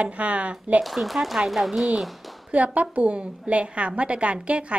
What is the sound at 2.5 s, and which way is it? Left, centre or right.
Speech, right.